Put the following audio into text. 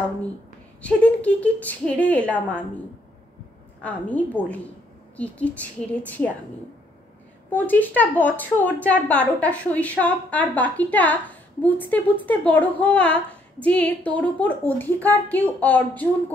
দাওনি, সেদিন কি কি ছেড়ে এলাম আমি। আমি বলি কি কি ছেড়েছি আমি। 25টা বছর যার 12টা শৈশব আর বাকিটা বুঝতে বুঝতে বড় হওয়া, যে তোর উপর অধিকার কেউ অর্জন।